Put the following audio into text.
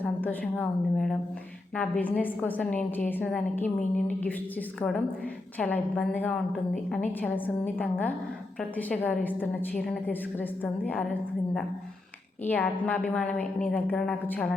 సంతోషంగా ఉంది మేడం. నా బిజినెస్ కోసం నేను చేసిన దానికి మీ నుండి గిఫ్ట్స్ తీసుకోవడం చాలా ఇబ్బందిగా ఉంటుంది అని చాలా సున్నితంగా ప్రత్యూష గారు ఇస్తున్న చీరను తిరస్కరిస్తుంది అరవింద. ఈ ఆత్మాభిమానమే నీ దగ్గర నాకు చాలా.